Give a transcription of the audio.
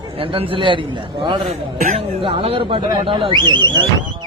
என்ட்ரன்ஸ்லயே அடிக்கல. உங்க அழகர் பாட்டு போட்டாலும் அது சரி.